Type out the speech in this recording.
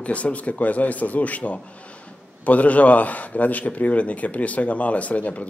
Srpske koja zaista zdušno podržava gradiške privrednike, prije svega male i srednja.